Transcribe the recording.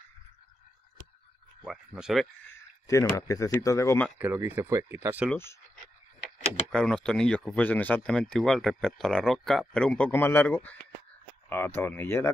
Bueno, no se ve. Tiene unos piececitos de goma que lo que hice fue quitárselos, buscar unos tornillos que fuesen exactamente igual respecto a la rosca, pero un poco más largo. Atornillé la